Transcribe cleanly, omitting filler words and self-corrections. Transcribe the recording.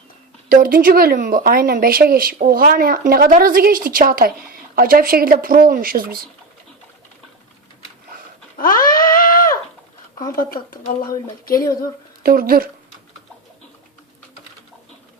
Dördüncü bölüm bu. Aynen 5'e geç. Oha, ne kadar hızlı geçtik Çağatay. Acayip şekilde pro olmuşuz biz. Aa! Aha patlattı. Vallahi ölmedi. Geliyor, dur. Dur dur.